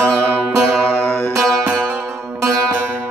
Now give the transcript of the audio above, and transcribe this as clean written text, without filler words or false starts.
Vay.